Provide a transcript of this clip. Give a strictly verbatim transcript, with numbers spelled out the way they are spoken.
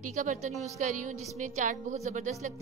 का बर्तन यूज़ कर रही हूँ जिसमें चाट बहुत ज़बरदस्त लगती।